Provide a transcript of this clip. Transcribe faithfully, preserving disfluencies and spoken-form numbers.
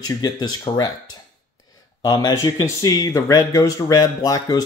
You get this correct. Um, as you can see, the red goes to red, black goes